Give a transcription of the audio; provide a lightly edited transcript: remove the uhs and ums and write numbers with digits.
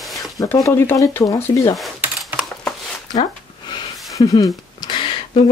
On n'a pas entendu parler de toi, hein, c'est bizarre. Hein? Donc.